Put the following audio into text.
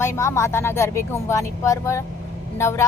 સમયમાં માતાના ગરબે ઘૂમવાની પર્વ.